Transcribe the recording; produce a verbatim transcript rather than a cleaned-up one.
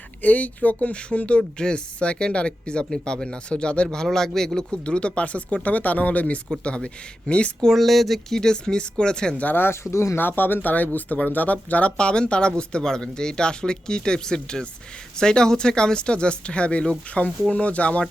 এই রকম সুন্দর ড্রেস সেকেন্ড আরেক পিস আপনি পাবেন না। সো যাদের ভালো লাগবে এগুলো খুব দ্রুত পারচেস করতে হবে, তা না হলে মিস করতে হবে। মিস করলে যে কী ড্রেস মিস করেছেন, যারা শুধু না পাবেন তারাই বুঝতে পারবেন, যারা যারা পাবেন তারা বুঝতে পারবেন যে এটা আসলে কী টাইপসের ড্রেস। সো এটা হচ্ছে কামিজটা, just have a look, সম্পূর্ণ জামা।